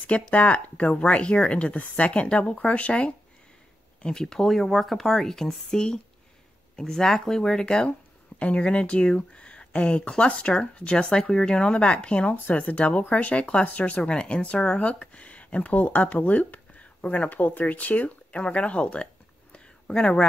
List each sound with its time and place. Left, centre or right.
0.3 s speech: left
4.0 s speech: centre
19.5 s a sound: centre